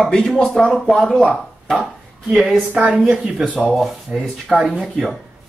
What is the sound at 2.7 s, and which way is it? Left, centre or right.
Speech, right.